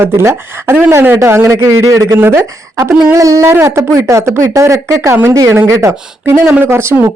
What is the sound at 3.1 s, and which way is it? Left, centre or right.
Speech, right.